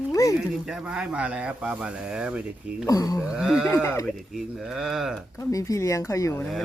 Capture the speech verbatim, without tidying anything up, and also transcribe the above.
ดีใจไหมมาแล้วปลามาแล้วไม่ได้ทิ้งนะลูกเด้อไม่ได้ทิ้งเด้อ ก็มีพี่เลี้ยงเขาอยู่นะ